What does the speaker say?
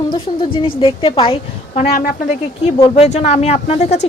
সুন্দর সুন্দর জিনিস দেখতে পাই, মানে আমি আপনাদেরকে কি বলবো, এর জন্য আমি আপনাদের কাছে।